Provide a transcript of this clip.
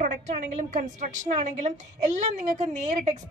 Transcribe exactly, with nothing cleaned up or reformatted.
Product ആണെങ്കിലും construction ആണെങ്കിലും എല്ലാം നിങ്ങൾക്ക് നേരിട്ട്.